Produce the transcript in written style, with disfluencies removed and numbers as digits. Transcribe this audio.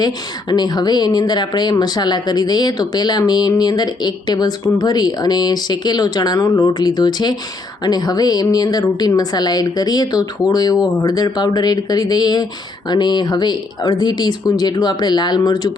અને હવે એની અંદર આપણે મસાલા કરી દઈએ. તો પહેલાં મેં એની અંદર 1 ટેબલ સ્પૂન ભરી અને શેકેલો ચણાનો લોટ લીધો છે. અને હવે એમની અંદર રૂટીન મસાલા એડ કરીએ. તો થોડો એવો હળદર પાવડર એડ કરી દઈએ અને હવે અડધી ટીસ્પૂન જેટલું આપણે લાલ મરચું.